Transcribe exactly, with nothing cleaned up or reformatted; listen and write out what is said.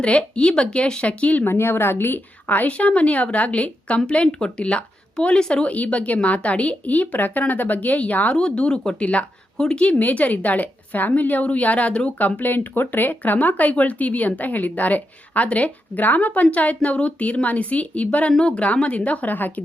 ಅಂದರೆ ಈ ಬಗ್ಗೆ ಶಕೀಲ್ ಮನೆಯವರಾಗ್ಲಿ, ಆಯಿಷಾ ಮನೆಯವರಾಗ್ಲಿ ಕಂಪ್ಲೇಂಟ್ ಕೊಟ್ಟಿಲ್ಲ. ಪೊಲೀಸರು ಈ ಬಗ್ಗೆ ಮಾತಾಡಿ ಈ ಪ್ರಕರಣದ ಬಗ್ಗೆ ಯಾರೂ ದೂರು ಕೊಟ್ಟಿಲ್ಲ. ಹುಡುಗಿ ಮೇಜರ್ ಇದ್ದಾಳೆ, ಫ್ಯಾಮಿಲಿಯವರು ಯಾರಾದರೂ ಕಂಪ್ಲೇಂಟ್ ಕೊಟ್ಟರೆ ಕ್ರಮ ಕೈಗೊಳ್ತೀವಿ ಅಂತ ಹೇಳಿದ್ದಾರೆ. ಆದರೆ ಗ್ರಾಮ ಪಂಚಾಯತ್ನವರು ತೀರ್ಮಾನಿಸಿ ಇಬ್ಬರನ್ನೂ ಗ್ರಾಮದಿಂದ ಹೊರಹಾಕಿದ್ದಾರೆ.